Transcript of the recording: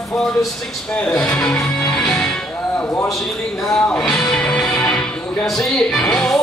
For the 6 meter. Yeah, watching now. You can see.